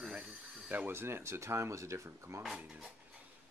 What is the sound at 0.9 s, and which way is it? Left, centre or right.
Speech, right.